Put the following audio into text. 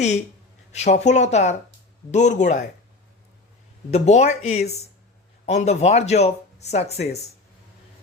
সফলতার দোরগোড়ায়। The boy is on the verge of success.